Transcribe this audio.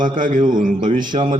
घेऊन भविष्यामध्ये.